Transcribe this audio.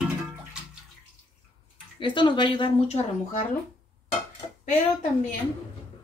Esto nos va a ayudar mucho a remojarlo, pero también